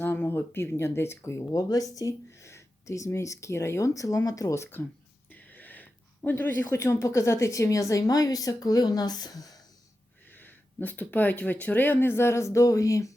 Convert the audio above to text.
Самого півдня Одеської області, Ізмаїльський район, село Матроска. Ось, друзі, хочу вам показати, чим я займаюся, коли у нас наступають вечори, вони зараз довгі.